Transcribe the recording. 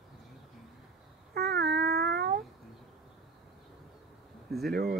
Зеленый.